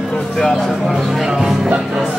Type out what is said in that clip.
Kluci, já jsem hrozně rád. Tak prosím.